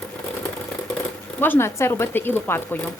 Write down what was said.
Можна це робити і лопаткою.